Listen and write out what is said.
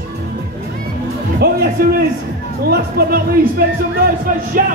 Oh yes, there is. Last but not least, make some noise for Xiao.